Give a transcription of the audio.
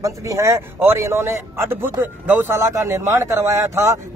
भी हैं और इन्होंने अद्भुत गौशाला का निर्माण करवाया था।